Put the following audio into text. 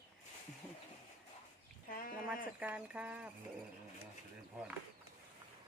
ค่ะ นมัสการค่ะ เออเออเออเจริญพร